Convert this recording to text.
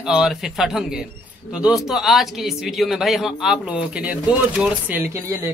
और फिटफाट होंगे। तो दोस्तों आज की इस वीडियो में भाई हम आप लोगों के लिए दो जोड़ सेल के लिए।